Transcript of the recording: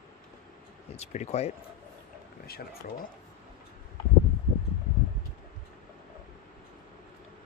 It's pretty quiet. I'm gonna shut up for a while.